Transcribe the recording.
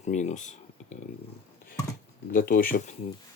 Мінус. Для того, щоб